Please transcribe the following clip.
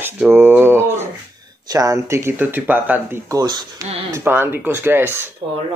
Tuh. Cantik itu dipakan tikus. Dipangan tikus, guys.